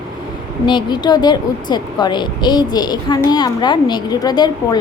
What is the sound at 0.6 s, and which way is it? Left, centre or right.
Speech, centre.